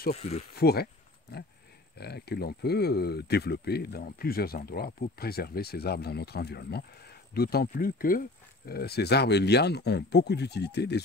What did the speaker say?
Sorte de forêt, hein, que l'on peut développer dans plusieurs endroits pour préserver ces arbres dans notre environnement. D'autant plus que ces arbres et lianes ont beaucoup d'utilité, des